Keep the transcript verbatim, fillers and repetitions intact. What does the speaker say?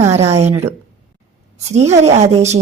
నారాయణుడు. శ్రీహరి ఆదేశించిన.